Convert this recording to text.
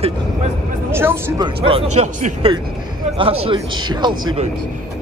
Chelsea boots, bro. Chelsea boots. Absolute Chelsea boots.